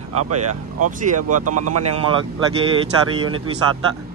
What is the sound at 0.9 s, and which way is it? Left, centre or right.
Speech, right.